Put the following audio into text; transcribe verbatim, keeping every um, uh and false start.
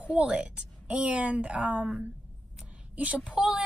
Pull it. And um, you should pull it.